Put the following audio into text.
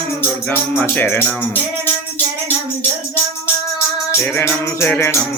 దుర్గమ్మ శరణం. శరణం శరణం దుర్గమ్మ. శరణం శరణం.